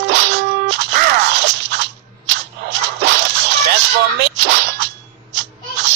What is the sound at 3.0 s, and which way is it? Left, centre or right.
Music, right.